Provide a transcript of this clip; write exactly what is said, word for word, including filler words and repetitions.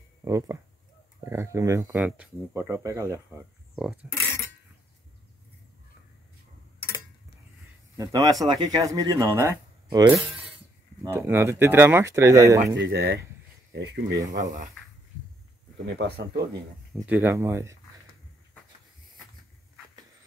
Opa. Pegar aqui o mesmo canto. Se não cortar, eu pego ali a faca. Corta. Então essa daqui que é as medir não, né? Oi? Não, não, tem que tirar mais três aí. é, Mais três, é. É isso mesmo, vai lá. Eu tô me passando todinho, né? Vou tirar mais.